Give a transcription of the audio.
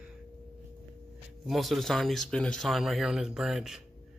Most of the time he spends his time right here on this branch.